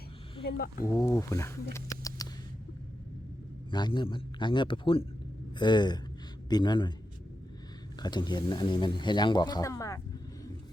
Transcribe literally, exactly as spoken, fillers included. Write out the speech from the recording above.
เห็นบ่ โอ้พุ่นน่ะ งายเงือบมันงายเงือบไปพุ่น เออ ปีนมันหน่อยเขาจึงเห็นอันนี้มันเห็นยังบอกเขา เฮ็ดน้ำหมาก